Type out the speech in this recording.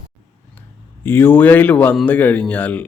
UAE വന്നു കഴിഞ്ഞാൽ.